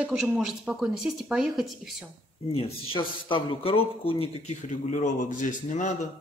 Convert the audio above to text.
Человек уже может спокойно сесть и поехать, и все. Нет, сейчас ставлю коробку, никаких регулировок здесь не надо.